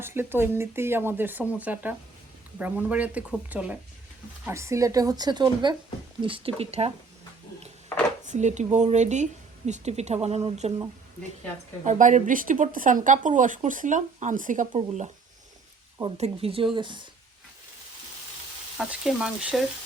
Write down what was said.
আসলে তো এমনিতেই আমাদের সমোচাটা ব্রাহ্মণবাড়িয়াতে খুব চলে, আর সিলেটে হচ্ছে চলবে মিষ্টি পিঠা। সিলেটি বউ রেডি মিষ্টি পিঠা বানানোর জন্য। দেখি আজকে। আর বাইরে বৃষ্টি পড়তেছে, আমি কাপড় ওয়াশ করছিলাম, আনছি কাপড়গুলা অর্ধেক ভিজেও গেছে। আজকে মাংসের।